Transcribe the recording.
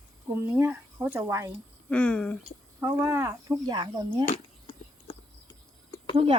กลุ่มนี้เขาจะไว อืม เพราะว่าทุกอย่างตอนเนี้ย ทุกอย่าง